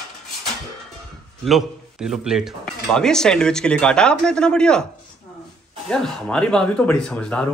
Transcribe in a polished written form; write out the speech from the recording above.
लो ये लो प्लेट। भाभी सैंडविच के लिए काटा आपने इतना बढ़िया। यार हमारी भाभी तो बड़ी समझदार हो।